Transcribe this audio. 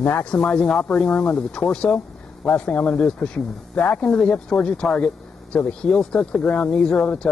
Maximizing operating room under the torso. Last thing I'm going to do is push you back into the hips towards your target till the heels touch the ground, knees are over the